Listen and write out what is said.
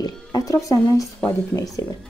Ətraf səndən istifadə etməyi sevir.